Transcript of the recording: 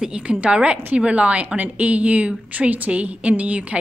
That you can directly rely on an EU treaty in the UK.